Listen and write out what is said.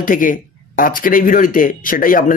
থেকে আজকের এই ভিডিওটিতে সেটাই আপনাদের।